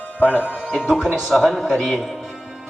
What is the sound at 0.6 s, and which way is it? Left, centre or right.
A man's voice, centre.